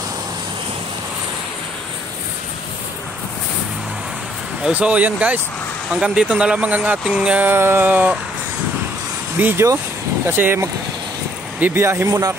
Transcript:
So yan guys, hanggang dito na lamang ang ating video kasi bibiyahe muna.